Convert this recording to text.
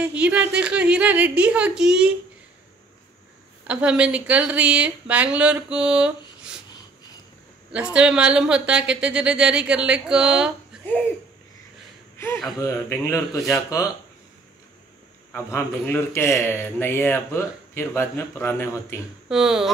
हीरा देखो, हीरा रेडी होगी। अब हमें निकल रही है बैंगलोर को। रास्ते में मालूम होता कितने जने जारी कर ले को। अब बेंगलोर को जाको, अब हम बेंगलोर के नए, अब फिर बाद में पुराने होती।